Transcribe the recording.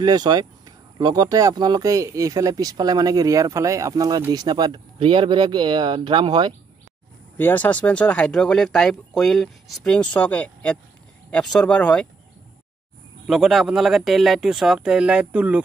হয়। লগতে আপোনালোকে এইফালে পিছফালে, মানে কি ৰিয়াৰ ফালে আপোনালোকে ডিস্ক নাপায়, ৰিয়াৰ ব্ৰেক ড্ৰাম হয়। Rear suspension hydraulic type coil spring shock absorber হয়। লগতে আপোনালোকে টেইল লাইটটো চাওক, টেইল লাইটটোৰ লুক।